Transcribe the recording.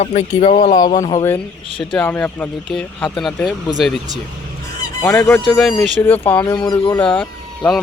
আপনি কীভাবে লাভবান হবেন সেটা আমি আপনাদেরকে হাতে নাতে বুঝিয়ে দিচ্ছি। অনেক হচ্ছে যে মিশরীয় ফার্মে মুরগিগুলা লালন।